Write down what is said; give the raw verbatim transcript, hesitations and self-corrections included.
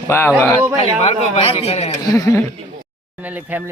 વાહ વાહ. Family.